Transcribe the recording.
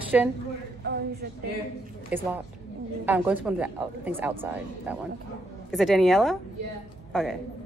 Oh, he's right there. It's locked. I'm going to one of the things outside. That one. Is it Daniela? Yeah. Okay.